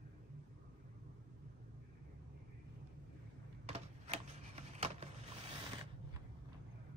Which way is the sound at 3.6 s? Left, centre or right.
Right.